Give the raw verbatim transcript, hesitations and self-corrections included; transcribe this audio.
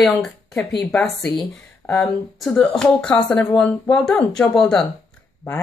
Young Kepi Bassey. Um, to the whole cast and everyone, well done. Job well done. Bye.